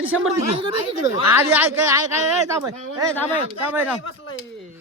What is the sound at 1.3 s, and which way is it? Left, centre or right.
Speech, centre.